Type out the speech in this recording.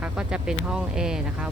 ก็จะเป็นห้องแอร์นะคะ